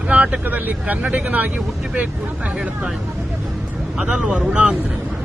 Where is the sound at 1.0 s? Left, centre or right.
Centre.